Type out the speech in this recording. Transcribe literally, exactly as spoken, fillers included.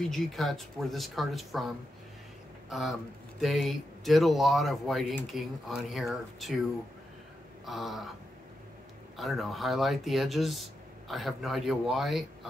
G Cuts, where this card is from, um, they did a lot of white inking on here to, uh, I don't know, highlight the edges. I have no idea why.